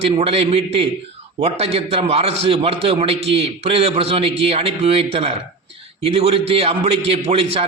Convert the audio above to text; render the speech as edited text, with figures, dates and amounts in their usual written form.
உடலை மீட்டு ஒட்டன்சத்திரம் அரசு மருத்துவமனைக்கு பிரேத பரிசோதனைக்கு அனுப்பி வைத்தனர். இதுகுறித்து அம்புலிக்கை போலீசார்.